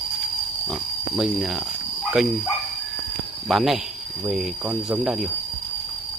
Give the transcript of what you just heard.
Mình kênh bán lẻ về con giống đà điểu.